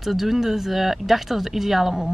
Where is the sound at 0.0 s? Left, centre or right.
Centre.